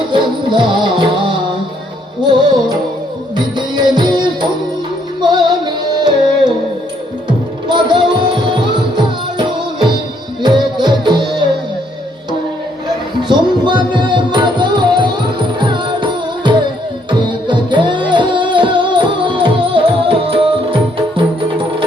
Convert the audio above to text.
ಚಂದ. ಓ ವಿಧಿಯ ನೀ ಸುಮ್ಮನೆ ಮದವೋ ತಾಳುವೆ ಏತಕ್ಕೆ? ಸುಮ್ಮನೆ ಮದವೋ ತಾಳುವೆ ಏತಕ್ಕೆ?